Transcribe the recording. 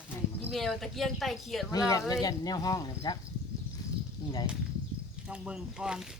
อีเมลตะเกียงไต่เขียดมา นี่ แล้วเอ้ย ยันแนวห้องเนี่ยจักนี่ไหน ต้องเบิ่งก่อน